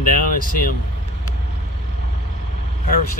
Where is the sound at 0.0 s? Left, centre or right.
Left.